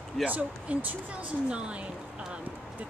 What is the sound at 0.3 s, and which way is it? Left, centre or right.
Speech, right.